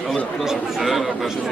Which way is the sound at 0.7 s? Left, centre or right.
Centre.